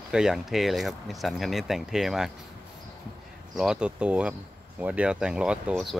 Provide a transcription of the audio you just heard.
ก็อย่างเท่เลยครับนิสสันคันนี้แต่งเท่มาก ล้อโตๆครับ หัวเดียวแต่งล้อโตสวย